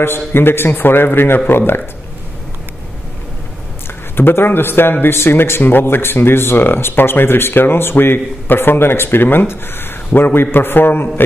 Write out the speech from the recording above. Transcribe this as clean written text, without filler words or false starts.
Indexing for every inner product. To better understand this indexing bottlenecks in these sparse matrix kernels, we performed an experiment where we perform a